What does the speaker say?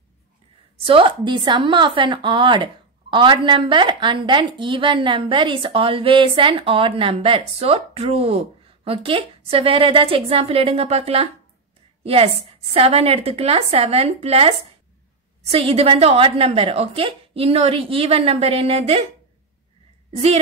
So the sum of an odd number and an even number is always an odd number. So true. Okay. So வேற ஏதாச்சும் example எடுங்க பார்க்கலாம். Yes, 7 எடுத்துக்கலாம். 7 plus, so இது வந்து odd number. Okay. இன்னொரு even number என்னது? 0.